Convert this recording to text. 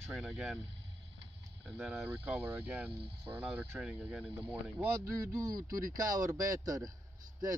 Train again, and then I recover again for another training again in the morning. What do you do to recover better?